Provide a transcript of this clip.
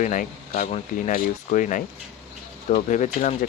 নাই, carbon cleaner use করি নাই। তো ভেবেছিলাম যে।